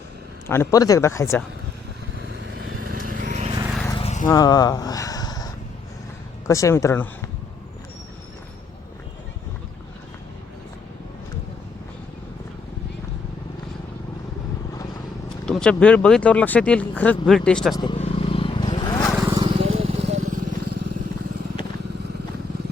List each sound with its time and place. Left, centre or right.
0.4 s speech: centre
2.9 s vehicle: right
3.8 s vehicle: left
4.3 s speech: centre
6.5 s speech: centre
15.4 s speech: centre
17.7 s vehicle: left
19.3 s vehicle: right
20.2 s vehicle: right